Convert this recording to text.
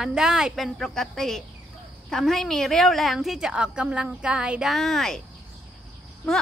ได้เป็นปกติ ทำให้มีเรี่ยวแรงที่จะออกกำลังกายได้ เมื่อ